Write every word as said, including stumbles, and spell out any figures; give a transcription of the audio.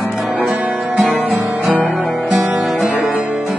(no speech)